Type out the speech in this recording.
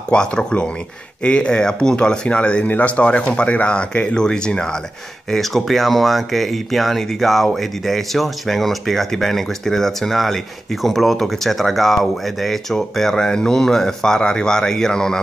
Quattro cloni e appunto alla finale nella storia comparirà anche l'originale. Scopriamo anche i piani di Gao e di Decio, ci vengono spiegati bene in questi redazionali il complotto che c'è tra Gao e Decio per non far arrivare Iranon.